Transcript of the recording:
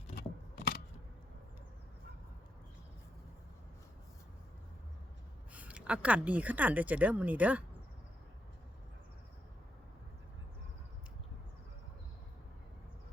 อากาศดีขนาดเด้อจ้ะเด้อ มื้อนี้เด้อ